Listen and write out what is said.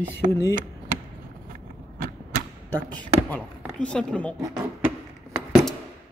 Positionner. Tac, voilà, tout simplement.